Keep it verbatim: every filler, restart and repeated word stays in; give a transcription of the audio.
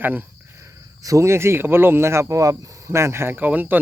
กัน สูงจังซี่กับบ่ล่มนะครับ เพราะว่าน่านหาเกามันต้น